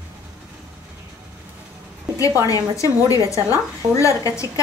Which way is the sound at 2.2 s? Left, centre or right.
Left.